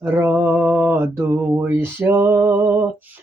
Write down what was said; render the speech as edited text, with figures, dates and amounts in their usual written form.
Радуйся.